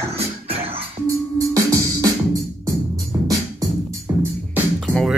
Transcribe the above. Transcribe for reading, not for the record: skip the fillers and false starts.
Come over here.